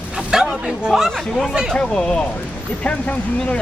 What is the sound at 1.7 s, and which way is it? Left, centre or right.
Speech, centre.